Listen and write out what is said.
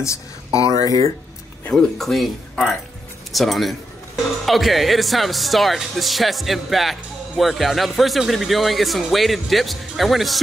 On right here. Man, we're looking clean. All right, let's head on in. Okay, it is time to start this chest and back workout. Now, the first thing we're gonna be doing is some weighted dips, and we're gonna